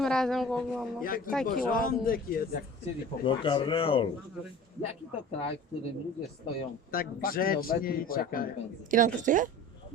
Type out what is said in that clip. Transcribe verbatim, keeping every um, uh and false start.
Razem go oglądam. Jaki Taki ładny. porządek jest. Jak chcieli No karneol. Jaki to kraj, w którym ludzie stoją Tak dwa kilometry grzecznie i po jakąś czekają. benzynę? Ile on kosztuje?